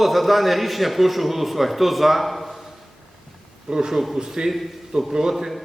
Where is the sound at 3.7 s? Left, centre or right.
Right.